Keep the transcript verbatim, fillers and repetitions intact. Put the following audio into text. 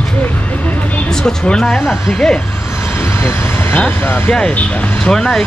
इसको छोड़ना है ना, ठीक है? हाँ, क्या है, छोड़ना है।